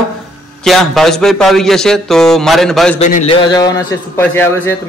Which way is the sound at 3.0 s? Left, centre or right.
Left.